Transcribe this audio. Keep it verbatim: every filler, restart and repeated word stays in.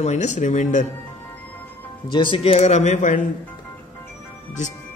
Minus remainder. जैसे कि अगर हमें फाइंड जिस।